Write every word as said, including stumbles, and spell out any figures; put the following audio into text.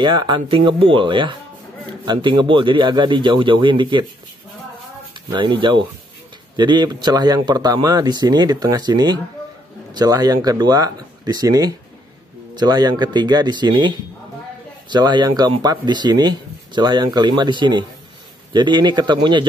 Anti ngebul ya. Anti ngebul, jadi agak dijauh-jauhin dikit. Nah, ini jauh. Jadi celah yang pertama di sini, di tengah sini. Celah yang kedua di sini. Celah yang ketiga di sini. Celah yang keempat di sini. Celah yang kelima di sini. Jadi ini ketemunya